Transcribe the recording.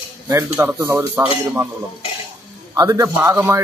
നേരിട്ട് നടത്തുന്ന ഒരു സാഹചര്യമാണുള്ളത്. അതിന്റെ ഭാഗമായി.